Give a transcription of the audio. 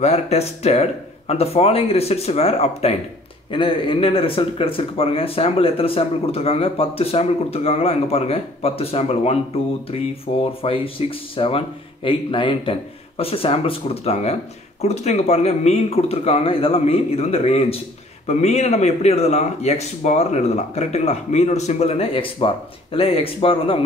Were tested and the following results were obtained. என்னென்ன result கிடச்சிருக்கு பாருங்கள். சாம்பிள் எத்தனை சாம்பிள் கொடுத்துருக்காங்க? 10 சாம்பிள் கொடுத்துருக்காங்களா? இங்கே பாருங்கள், 10 sample. 1 2 3 4 5 6 7 8 9 10. First samples கொடுத்துட்டாங்க. கொடுத்துட்டு இங்கே பாருங்கள், மீன் கொடுத்துருக்காங்க. இதெல்லாம் மீன், இது வந்து ரேஞ்ச். இப்போ மீனை நம்ம எப்படி எழுதலாம்? எக்ஸ் பார்னு எழுதலாம், கரெக்டுங்களா? மீனோட சிம்பிள் என்ன? எக்ஸ் பார். இதில் எக்ஸ் பார் வந்து அவங்க